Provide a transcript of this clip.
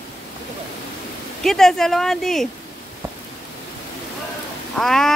Quíteselo, Andy. Ah.